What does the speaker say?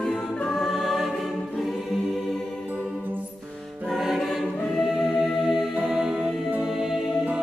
You begging please, begging please.